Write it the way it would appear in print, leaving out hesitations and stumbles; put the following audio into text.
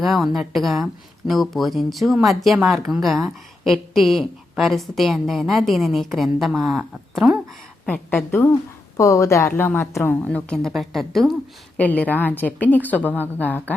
ఉన్నట్టుగా నువ్వు పూజించు. మధ్య మార్గంగా ఎట్టి పరిస్థితి ఎందైనా దీనిని క్రింద మాత్రం పెట్టద్దు, పోవు దారిలో మాత్రం నువ్వు కింద పెట్టద్దు, వెళ్ళిరా అని చెప్పి నీకు శుభమగుగాక.